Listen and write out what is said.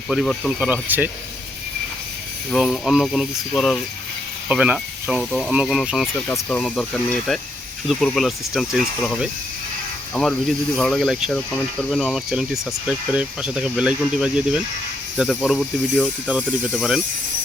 পরিবর্তন করা হচ্ছে এবং অন্য কোনো কিছু করার হবে না, সম্ভবত অন্য কোনো সংস্কার কাজ করানোর দরকার নেই, এটাই শুধু propeller system change করা হবে। আমার ভিডিও যদি ভালো লাগে লাইক, শেয়ার ও কমেন্ট করবেন ও আমার চ্যানেলটি সাবস্ক্রাইব করে পাশে থাকা বেল আইকনটি বাজিয়ে দেবেন, যাতে পরবর্তী ভিডিও অতি তাড়াতাড়ি পেতে পারেন।